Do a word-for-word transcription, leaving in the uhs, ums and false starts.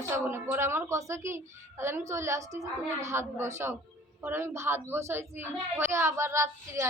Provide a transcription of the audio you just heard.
বসাবো না। পরে আমার কথা কি, তাহলে আমি চলে আসতেছি, তুমি ভাত বসাও। পরে আমি ভাত বসাইছি, হয়ে আবার রাত্রি।